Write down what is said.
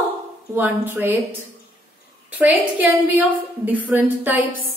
One trait. Trait can be of different types.